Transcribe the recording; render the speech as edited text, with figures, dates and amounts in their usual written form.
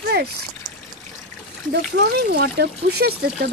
First, the flowing water pushes the